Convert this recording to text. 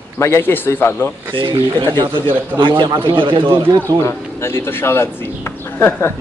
Ma gli hai chiesto di farlo? Sì, che ti ha chiamato il direttore. Ha chiamato il direttore. Ha detto ciao da zio.